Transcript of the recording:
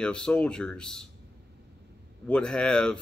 Of soldiers would have.